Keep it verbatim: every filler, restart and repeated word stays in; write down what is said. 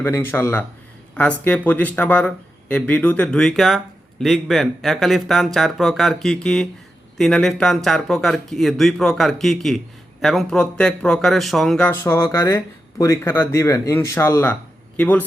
ইনশাল্লাহ। আজকে পঁচিশ নাম্বার এই ভিডিওতে ঢুইকা লিখবেন একালিফ টান চার প্রকার কি কি, তিন আলিফ টান চার প্রকার কি, দুই প্রকার কি কি, এবং প্রত্যেক প্রকারের সংজ্ঞা সহকারে পরীক্ষাটা দিবেন ইনশাল্লাহ। কি বলছি?